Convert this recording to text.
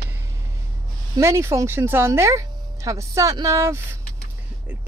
Many functions on there. Have a sat nav.